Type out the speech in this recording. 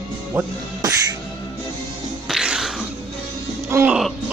What?